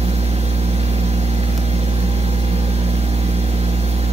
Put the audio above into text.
(no speech)